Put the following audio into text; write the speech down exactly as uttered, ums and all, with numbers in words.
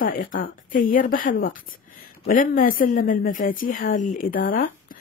فائقة كي يربح الوقت. ولما سلم المفاتيح للإدارة.